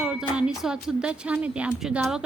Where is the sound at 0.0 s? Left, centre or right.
Centre.